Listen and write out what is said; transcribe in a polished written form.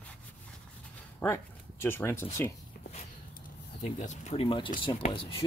All right, just rinse and see. I think that's pretty much as simple as it should.